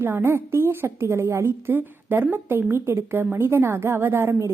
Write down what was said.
தீய சக்திகளை அழித்து தர்மத்தை மீட்டெடுக்க மனிதனாக அவதாரம்.